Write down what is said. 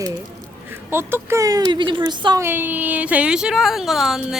어떡해, 유빈이 불쌍해. 제일 싫어하는 거 나왔네.